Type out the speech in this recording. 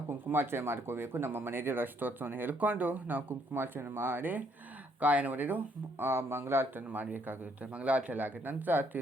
ಕುಂಕುಮಾರ್ಚನೆ ಮಾಡ್ಕೋಬೇಕು. ನಮ್ಮ ಮನೆ ದೇವರ ಸ್ತೋತ್ರವನ್ನು ಹೇಳ್ಕೊಂಡು ನಾವು ಕುಂಕುಮಾರ್ಚನೆ ಮಾಡಿ ಕಾಯನ್ನು ಒಡೆದು ಮಂಗಳಾರತಿಯನ್ನು ಮಾಡಬೇಕಾಗಿರುತ್ತೆ. ಮಂಗಳಾರತಿ ಎಲ್ಲ ಆಗಿದ ನಂತರ.